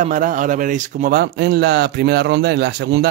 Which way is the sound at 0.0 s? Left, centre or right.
Right.